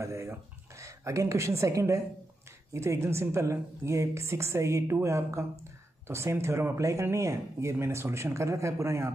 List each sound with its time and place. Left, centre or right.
0.0 s a woman's voice: right